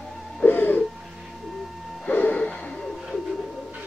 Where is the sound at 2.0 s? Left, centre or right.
Left.